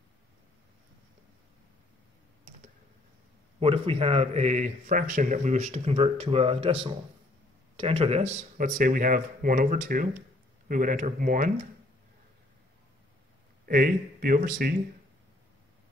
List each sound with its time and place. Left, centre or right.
3.5 s a man's voice: right
13.7 s speech: right